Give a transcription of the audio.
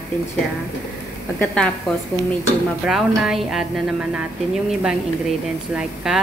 Natin siya. Pagkatapos, kung medyo ma-brown na, i-add na naman natin yung ibang ingredients like